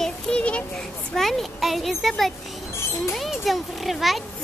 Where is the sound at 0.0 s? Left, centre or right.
Centre.